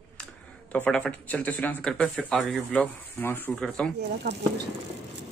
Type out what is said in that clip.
तो फटाफट चलते सूर्यांश घर पे, फिर आगे के व्लॉग वहाँ शूट करता हूँ। ये रहा कपूर।